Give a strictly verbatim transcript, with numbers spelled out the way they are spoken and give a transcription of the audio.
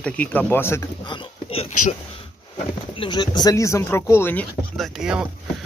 Такий кабасик. А ну, якщо вони вже залізом проколені, дайте я вам.